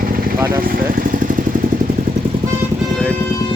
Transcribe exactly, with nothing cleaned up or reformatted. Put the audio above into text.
বাজাচ্ছে।